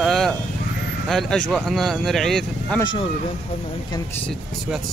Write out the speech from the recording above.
Ha lajwa n rɛid. Ama cnu rebdan, nḥawel ma amkan neksi teswiɛt.